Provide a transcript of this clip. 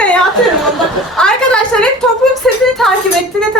Atıyorum onu da. Arkadaşlar hep topuğum sesini takip etti. Ne